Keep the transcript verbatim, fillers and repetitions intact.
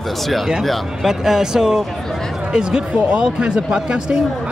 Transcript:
This, yeah, yeah. yeah. But uh, so it's good for all kinds of podcasting.